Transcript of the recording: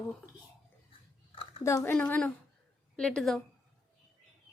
দাও, এনো এনো, প্লেটে দাও।